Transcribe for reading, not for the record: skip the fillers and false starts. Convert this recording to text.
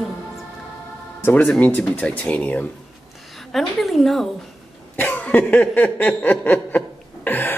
So what does it mean to be titanium? I don't really know.